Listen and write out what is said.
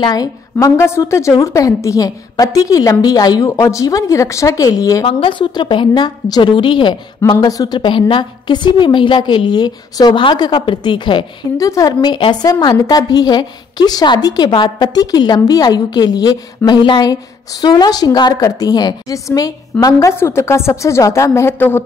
महिलाएं मंगलसूत्र जरूर पहनती हैं। पति की लंबी आयु और जीवन की रक्षा के लिए मंगलसूत्र पहनना जरूरी है। मंगलसूत्र पहनना किसी भी महिला के लिए सौभाग्य का प्रतीक है। हिंदू धर्म में ऐसा मान्यता भी है कि शादी के बाद पति की लंबी आयु के लिए महिलाएं 16 श्रृंगार करती हैं, जिसमें मंगलसूत्र का सबसे ज्यादा महत्व होता।